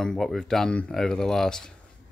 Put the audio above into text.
What we've done over the last